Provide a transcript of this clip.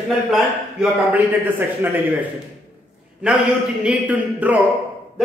Sectional plan, you have completed the sectional elevation. Now you need to draw the